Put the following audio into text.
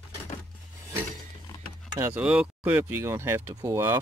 Now, there's a little clip you're going to have to pull off.